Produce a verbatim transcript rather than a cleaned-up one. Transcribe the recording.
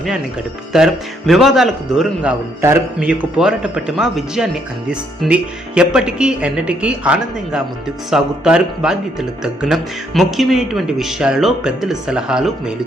సమయాన్ని గడుపుతారు. వివాదాలకు దూరంగా ఉంటారు. మీ యొక్క పోరాట పటిమ విజయాన్ని అందిస్తుంది. ఎప్పటికీ ఎన్నటికీ ఆనందంగా ముందుకు సాగుతారు. బాధ్యతలు తగ్గున. ముఖ్యమైనటువంటి విషయాలలో పెద్దల సలహాలు మేలు.